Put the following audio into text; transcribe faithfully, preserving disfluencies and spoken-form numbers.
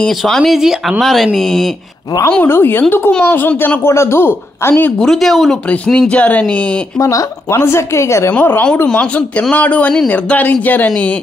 స్వామీజీ అన్నారని, రాముడు ఎందుకు మాంసం తినకూడదు అని గురుదేవులు ప్రశ్నించారని, మన వనజక్కయ్య గారేమో రాముడు మాంసం తిన్నాడు అని నిర్ధారించారని.